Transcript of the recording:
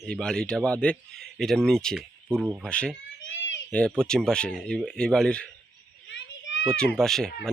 এই বাড়িটা বাদে এটার নিচে পূর্ব পাশে, পশ্চিম পাশে, এই বাড়ির পশ্চিম পাশে মানে।